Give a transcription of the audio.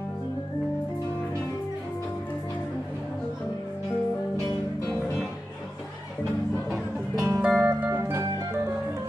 (no speech)